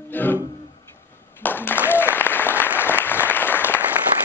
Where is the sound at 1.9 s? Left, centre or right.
Left.